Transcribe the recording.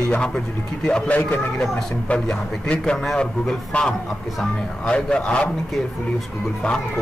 यहाँ पर जो लिखी थी, अप्लाई करने के लिए अपने सिंपल यहाँ पे क्लिक करना है और गूगल फॉर्म आपके सामने आएगा। आपने केयरफुली उस गूगल फॉर्म को।